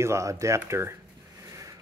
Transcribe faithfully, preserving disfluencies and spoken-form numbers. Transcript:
Adapter.